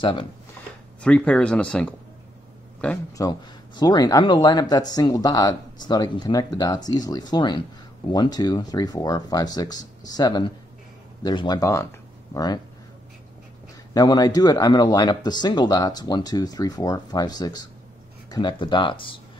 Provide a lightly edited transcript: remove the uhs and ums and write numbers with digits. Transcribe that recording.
7. 3 pairs and a single. Okay, so fluorine, I'm going to line up that single dot so that I can connect the dots easily. Fluorine, 1, 2, 3, 4, 5, 6, 7. There's my bond, all right? Now when I do it, I'm going to line up the single dots, 1, 2, 3, 4, 5, 6, connect the dots.